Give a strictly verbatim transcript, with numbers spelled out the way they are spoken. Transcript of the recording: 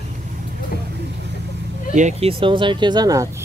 E aqui são os artesanatos.